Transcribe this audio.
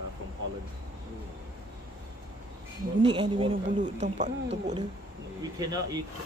From Holland. Unik eh dia punya bulu tempat tepuk dia. We cannot. You,